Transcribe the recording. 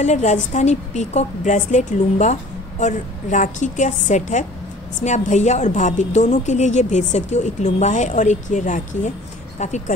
Rajasthani peacock bracelet लुम्बा और राखी का set है। इसमें आप भैया और भाभी दोनों के लिए ये भेज सकती हो। एक लुम्बा है और एक ये राखी है। काफ़ी।